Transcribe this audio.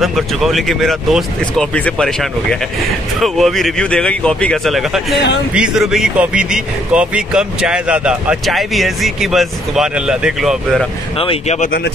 खत्म कर चुका हूँ, लेकिन मेरा दोस्त इस कॉफ़ी से परेशान हो गया है, तो वो अभी रिव्यू देगा कि कॉफ़ी कैसा लगा। 20 रुपए की कॉफ़ी थी, कॉफ़ी कम चाय ज़्यादा, और चाय भी ऐसी कि बस सुभान अल्लाह। देख लो आप ज़रा। हाँ भाई क्या बताना।